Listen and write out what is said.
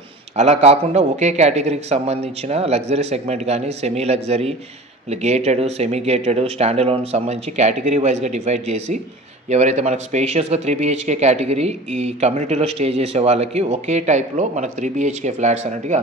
అలా కాకుండా ఒకే కేటగిరీకి సంబంధించిన లగ్జరీ సెగ్మెంట్ కానీ, semi luxury, gated, semi gated, standalone సంబంధించి కేటగిరీ వైజ్గా డివైడ్ చేసి ఎవరైతే మనకు స్పేషియస్గా 3 BHK category ఈ కమ్యూనిటీలో స్టే చేసే వాళ్ళకి ఒకే టైప్లో మనకు 3 BHK flats అన్నట్టుగా.